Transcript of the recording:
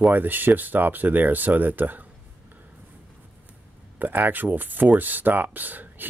Why the shift stops are there, so that the actual force stops.